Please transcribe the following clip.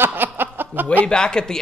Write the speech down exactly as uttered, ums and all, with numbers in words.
Way back at the